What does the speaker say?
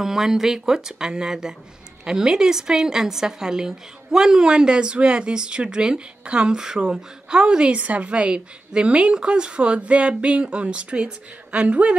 From one vehicle to another. Amid his pain and suffering, one wonders where these children come from, how they survive, the main cause for their being on streets, and whether.